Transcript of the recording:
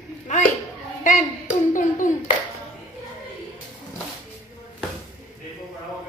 9, 10, टुन टुन टुन।